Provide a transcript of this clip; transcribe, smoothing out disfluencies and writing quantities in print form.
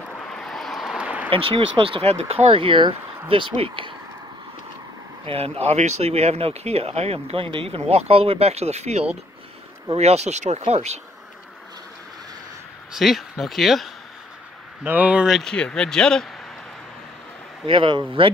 And she was supposed to have had the car here this week. And obviously we have no Kia. I am going to even walk all the way back to the field where we also store cars. See, no Kia. No red Kia. Red Jetta. We have a red